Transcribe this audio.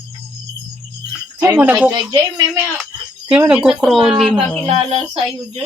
Tingnan mo, Ay, Jay, meme. Tingnan mo, nagko-crawling. Oh. Makakilala sa'yo, Jay.